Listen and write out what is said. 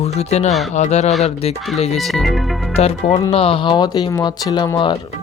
ঘুষুতে না আধার আধার দেখতে লেগেছে। তারপর না হাওয়াতেই মারছিলাম আর।